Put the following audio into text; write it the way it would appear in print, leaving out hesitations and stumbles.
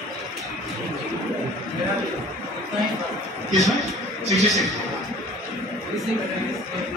किसमें? 66।